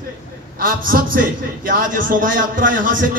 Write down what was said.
आप सबसे कि आज ये शोभा यात्रा यहां से।